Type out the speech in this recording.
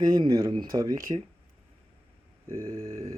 Değinmiyorum tabii ki.